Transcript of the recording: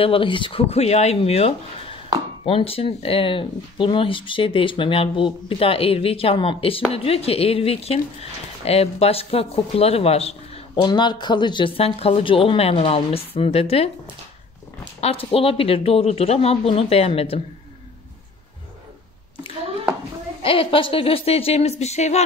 Hiç koku yaymıyor. Onun için bunu hiçbir şey değişmem. Yani bu bir daha Airwick almam. Eşim de diyor ki Airwick'in başka kokuları var. Onlar kalıcı. Sen kalıcı olmayanını almışsın dedi. Artık olabilir, doğrudur ama bunu beğenmedim. Evet, başka göstereceğimiz bir şey var.